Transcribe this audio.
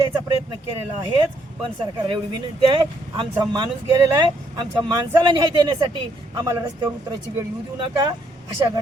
द्यायचा प्रयत्न केलेला आहेच, पण सरकारला एवढी विनंती आहे, आमचा माणूस गेलेला आहे, आमच्या माणसाला न्याय देण्यासाठी आम्हाला रस्त्यावर उतरायची वेळ येऊ देऊ नका. अशा.